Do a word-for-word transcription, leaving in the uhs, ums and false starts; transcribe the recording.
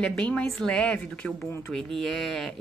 Ele é bem mais leve do que o Ubuntu, ele é,